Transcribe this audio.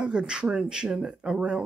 a trench in it around.